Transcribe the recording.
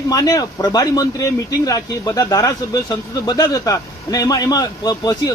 માન્ય પ્રભારી મંત્રીએ મિટિંગ રાખી, બધા ધારાસભ્યો, સંસદો બધા જ હતા અને એમાં પછી.